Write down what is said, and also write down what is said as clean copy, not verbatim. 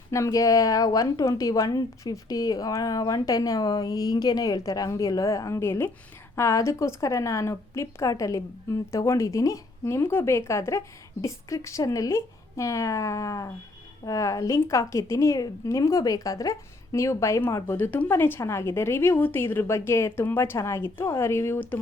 ನಮಗೆ 120, 150, 110 ಹಿಂಗೇನೆ ಹೇಳ್ತಾರೆ ಅಂಗಡಿಯಲ್ಲಿ. ಅದಕ್ಕೋಸ್ಕರ ನಾನು ಫ್ಲಿಪ್ಕಾರ್ಟಲ್ಲಿ ತೊಗೊಂಡಿದ್ದೀನಿ. ನಿಮಗೂ ಬೇಕಾದರೆ ಡಿಸ್ಕ್ರಿಪ್ಷನ್ನಲ್ಲಿ ಲಿಂಕ್ ಹಾಕಿರ್ತೀನಿ. ನಿಮಗೂ ಬೇಕಾದರೆ ನೀವು ಬೈ ಮಾಡ್ಬೋದು. ತುಂಬಾ ಚೆನ್ನಾಗಿದೆ. ರಿವ್ಯೂ ಇದ್ರ ಬಗ್ಗೆ ತುಂಬ ಚೆನ್ನಾಗಿತ್ತು. ರಿವ್ಯೂ ತುಂಬ.